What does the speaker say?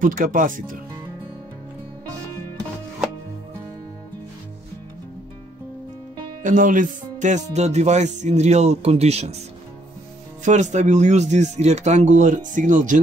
Capacitor. And now let's test the device in real conditions. First, I will use this rectangular signal generator.